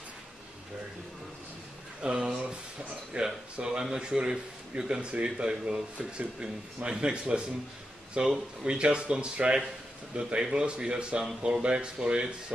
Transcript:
Very difficult to see. Yeah, so I'm not sure if you can see it. I will fix it in my next lesson. So we just construct the tables. We have some callbacks for it.